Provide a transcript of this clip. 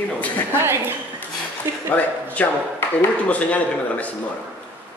Vabbè, diciamo, è l'ultimo segnale prima della messa in mora.